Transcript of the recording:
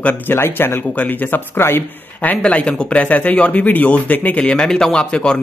कर दीजिए like, channel को कर लीजिए subscribe and bell icon को प्रेस। ऐसे ही और भी वीडियोस देखने के लिए मैं मिलता हूं आपसे एक और।